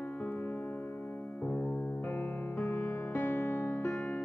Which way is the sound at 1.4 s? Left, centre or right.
Left.